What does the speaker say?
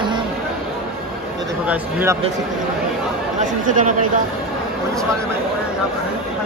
ये देखो गाइस, भीड़ आप देख सकते हैं। यहाँ से नीचे जाना पड़ेगा, पुलिस वाले भाई यहाँ पर।